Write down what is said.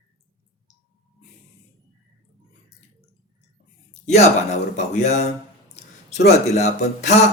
या पानावर पाहूया. सुरुवातीला आपण था.